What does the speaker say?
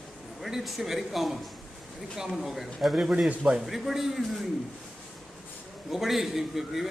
But it's a very common, very common हो गया. Everybody is buying. Everybody is using. Nobody is.